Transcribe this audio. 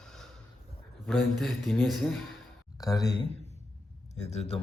ఇప్పుడైతే తినేసి కర్రీ ఇది చూద్దాం.